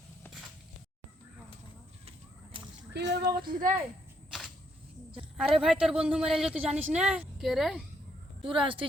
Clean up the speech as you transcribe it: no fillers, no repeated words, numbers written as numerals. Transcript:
কি গল্প করছিস রে? আরে ভাই, তোর বন্ধু মারা গেছে, তুই জানিস না? কে রে? তুই তুই।